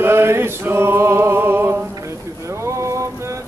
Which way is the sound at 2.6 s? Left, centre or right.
Right.